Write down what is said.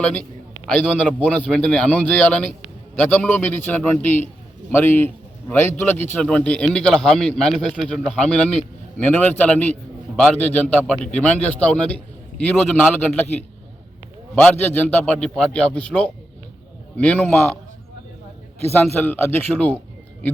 500 bonus వెంటనే announce చేయాలని, గతంలో మీరు ఇచ్చినటువంటి మరి రైతులకు ఇచ్చినటువంటి ఎన్నికల హామీ, మేనిఫెస్టో ఇచ్చినటువంటి హామీలన్నీ నెరవేర్చాలని భారతీయ జనతా పార్టీ డిమాండ్ చేస్తూ ఉన్నది. ఈరోజు 4 గంటలకి భారతీయ జనతా పార్టీ పార్టీ ఆఫీస్లో నేను మా కిసాన్ సెల్ అధ్యక్షులు.